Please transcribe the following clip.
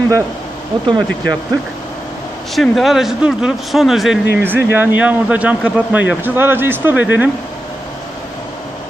Da otomatik yaptık. Şimdi aracı durdurup son özelliğimizi, yani yağmurda cam kapatmayı yapacağız. Aracı istop edelim.